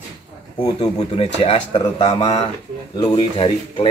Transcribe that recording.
Putu-putune JAS, terutama luri dari.